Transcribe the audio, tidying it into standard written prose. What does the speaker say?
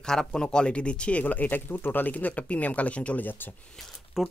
খারাপ কোনো কোয়ালিটি দিচ্ছি এগুলো, এটা কিন্তু টোটালি কিন্তু একটা প্রিমিয়াম কালেকশন চলে যাচ্ছে।